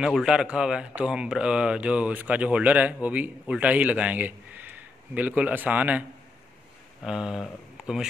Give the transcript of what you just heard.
उल्टा रखा हुआ है तो हम जो इसका जो होल्डर है वो भी उल्टा ही लगाएंगे। बिल्कुल आसान है, कोई।